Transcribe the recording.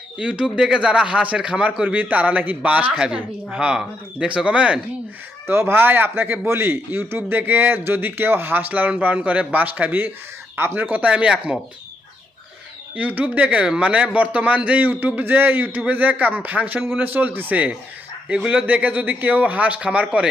YouTube দেখে যারা হাঁসের খামার করবি তারা নাকি বাঁশ খাবি। হ্যাঁ, দেখছো কমেন্ট? তো ভাই আপনাকে বলি, ইউটিউব দেখে যদি কেউ হাঁস লালন পালন করে বাঁশ খাবি, আপনার কথায় আমি একমত। ইউটিউব দেখে মানে বর্তমান যে ইউটিউবে যে ফাংশনগুলো চলতেছে এগুলো দেখে যদি কেউ হাঁস খামার করে।